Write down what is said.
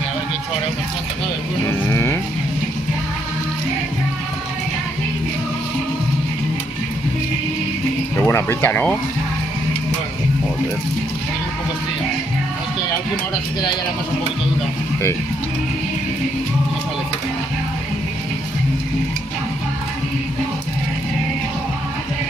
A ver qué he hecho ahora unos cuantos, ¿sabes? Bueno. Qué buena pinta, ¿no? Bueno. Joder. Tiene un poco fría. Es que a última hora se queda ya la masa un poquito dura. Sí. Más suavecita.